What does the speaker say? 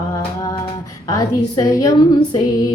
அதிசயம்.